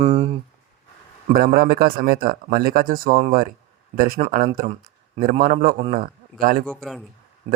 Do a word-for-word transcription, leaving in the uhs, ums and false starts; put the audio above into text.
భ్రమరాంబికా సమేత మల్లికార్జున స్వామివారి దర్శనం అనంతరం నిర్మాణంలో ఉన్న గాలిగోపురాన్ని.